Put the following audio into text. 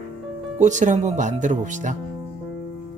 꽃을 한번 만들어 봅시다.